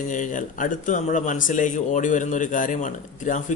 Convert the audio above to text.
കഴിഞ്ഞാൽ അടുത്ത് നമ്മുടെ മനസ്സിലേക്ക് ഓടി വരുന്ന ഒരു കാര്യമാണ് ഗ്രാഫിക്.